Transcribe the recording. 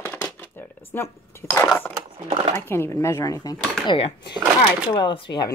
There it is. Nope, 2/3. I can't even measure anything. There we go. All right, so what else we have in